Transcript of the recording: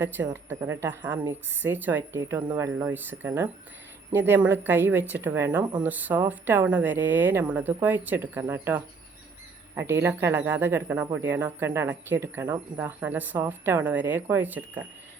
ചേർത്തുക്കണം കേട്ടോ. ആ മിക്സി ചുഴറ്റിയിട്ടൊന്ന് വെള്ളം ഒഴിച്ചിക്കണം. ഇനി ഇത് നമ്മൾ കൈ വെച്ചിട്ട് വേണം ഒന്ന് സോഫ്റ്റ് ആവണ വരെ നമ്മളത് കുഴച്ചെടുക്കണം കേട്ടോ. അടിയിലൊക്കെ ഇളകാതെ കിടക്കണ പൊടിയാണ്, ഒക്കെ ഇളക്കിയെടുക്കണം. ഇതാ നല്ല സോഫ്റ്റ് ആവണ വരെ കുഴച്ചെടുക്കുക.